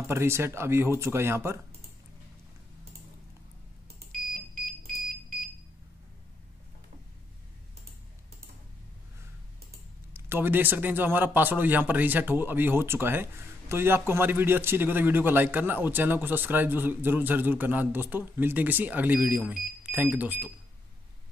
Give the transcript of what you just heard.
पर रीसेट अभी हो चुका है यहाँ पर। तो अभी देख सकते हैं जो हमारा पासवर्ड यहाँ पर रीसेट अभी हो चुका है। तो ये आपको हमारी वीडियो अच्छी लगी तो वीडियो को लाइक करना और चैनल को सब्सक्राइब जरूर जरूर करना दोस्तों। मिलते हैं किसी अगली वीडियो में। Thank you दोस्तों।